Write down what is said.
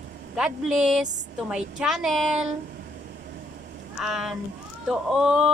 God bless to my channel and to all.